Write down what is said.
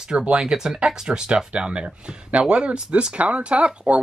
Extra blankets and extra stuff down there. Now, whether it's this countertop or